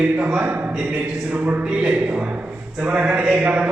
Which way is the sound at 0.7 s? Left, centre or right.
Centre.